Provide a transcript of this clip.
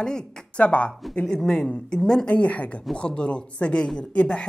عليك. 7، الادمان، إدمان اي حاجة، مخدرات، سجاير، إباحية.